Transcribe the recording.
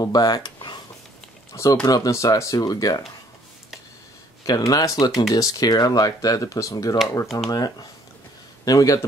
Back. Let's open up inside, see what we got. Got a nice looking disc here. I like that. They put some good artwork on that. Then we got the